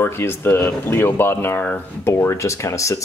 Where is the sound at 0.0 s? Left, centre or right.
Left.